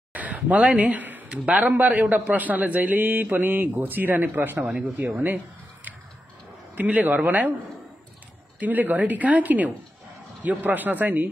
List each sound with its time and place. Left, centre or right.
0.1 s a sound: right
1.3 s a man's voice: right
4.6 s speech: centre
4.9 s a man's voice: right
6.7 s a man's voice: right
8.5 s a man's voice: right